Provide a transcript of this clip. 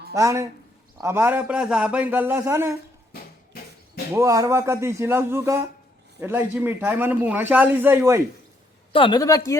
તાણે અમારે પેલા ઝાભાઈ ગલ્લા છે ને, હું હર વખત ઈસી લાવું છું કે એટલે ઈસી મીઠાઈ મને બુણા ચાલી જાય હોય. તો અમે તો પેલા.